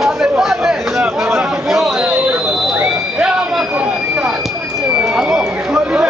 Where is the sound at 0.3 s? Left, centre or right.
Centre.